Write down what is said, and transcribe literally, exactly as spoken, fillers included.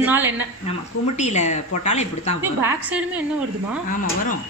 நாள் என்ன? ஆமாம், குமிட்டியில் போட்டாலும் இப்படி தான் வரும். பேக் சைடுமே என்ன வருதுமா? ஆமாம், வரும்.